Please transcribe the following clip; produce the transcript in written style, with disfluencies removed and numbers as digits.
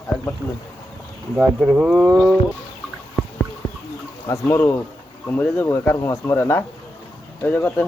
আরেকবার তুলুন। মাছ মরুক, মরে যাবো, কার্পু মাছ মরে না ওই জগতে।